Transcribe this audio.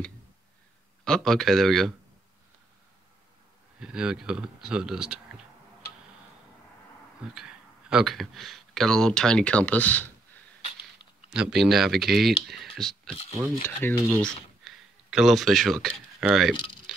Oh, okay, there we go. There we go. So it does turn. Okay. Okay. Got a little tiny compass. Help me navigate. Just one tiny little, got a little fish hook. All right.